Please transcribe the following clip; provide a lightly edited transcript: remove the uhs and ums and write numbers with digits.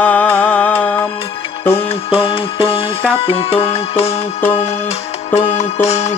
Tung tung tung cá tung tung tung tung tung tung.